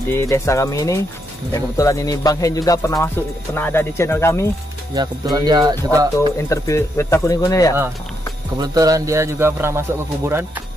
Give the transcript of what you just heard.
Di desa kami ini. Ya, kebetulan ini Bang Hen juga pernah masuk, pernah ada di channel kami. Ya, kebetulan dia juga waktu interview Weta Kuning Kuning ya. Kebetulan dia juga pernah masuk ke kuburan.